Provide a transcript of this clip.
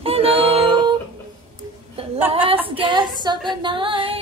Hello! The last guest of the night.